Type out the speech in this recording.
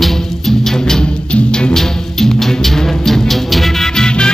(no speech)